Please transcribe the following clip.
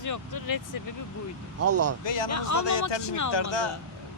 Yoktur. Red sebebi buydu. Allah Allah. Ve yanımızda da yeterli almamak için miktarda almadı.